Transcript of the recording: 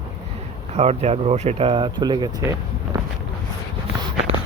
খাওয়ার যে আগ্রহ সেটা চলে গেছে।